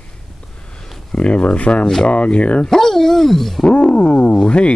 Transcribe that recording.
We have our farm dog here. Ooh, hey,